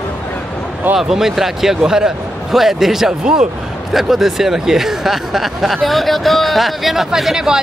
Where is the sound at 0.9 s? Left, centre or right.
Centre.